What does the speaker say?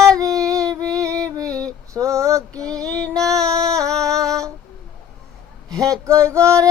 বিবি সকিনা, হে কই ঘরে।